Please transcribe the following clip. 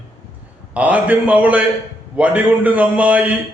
ആദ്യം അവളെ വടികൊണ്ട് നന്നായി.